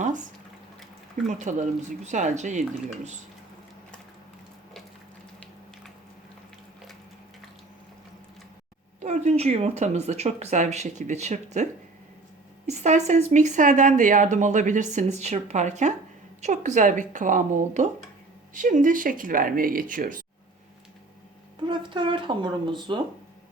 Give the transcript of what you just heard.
Yumurtalarımızı güzelce yediriyoruz. Dördüncü yumurtamızı da çok güzel bir şekilde çırptık. İsterseniz mikserden de yardım alabilirsiniz çırparken. Çok güzel bir kıvam oldu. Şimdi şekil vermeye geçiyoruz. Profiterol hamurumuzu